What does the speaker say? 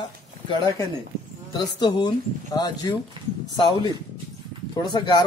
कडाक्याने त्रस्त होऊन हा जीव सावलीत थोडासा गार.